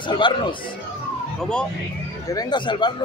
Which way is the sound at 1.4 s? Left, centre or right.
Centre.